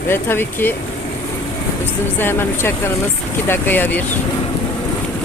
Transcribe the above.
Ve tabii ki üstümüze hemen uçaklarımız 2 dakikaya bir.